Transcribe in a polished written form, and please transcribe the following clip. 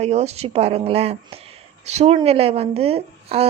யோசித்து பாருங்களேன். சூழ்நிலை வந்து.